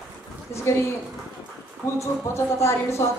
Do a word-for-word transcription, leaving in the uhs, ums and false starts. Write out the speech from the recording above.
त्यसै गरी पुलचोक बचत तथा ऋण सहकारी।